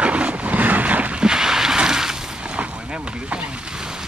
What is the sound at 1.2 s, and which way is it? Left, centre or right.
Boat, centre.